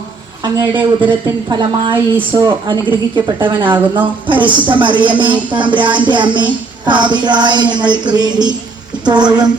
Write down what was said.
അങ്ങയുടെ ഉദരത്തിൻ ഫലമായി ഈശോ അനുഗ്രഹിക്കപ്പെട്ടവനാകുന്നു. പരിശുദ്ധ മറിയമേ, തമ്പുരാന്റെ അമ്മേ, പാപികളായ ഞങ്ങൾക്ക് വേണ്ടി ഇപ്പോഴും.